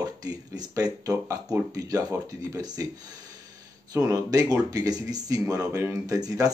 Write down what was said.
Forti rispetto a colpi già forti di per sé. Sono dei colpi che si distinguono per un'intensità.